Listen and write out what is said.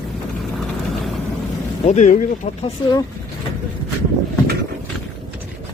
어디 여기도 다 탔어요?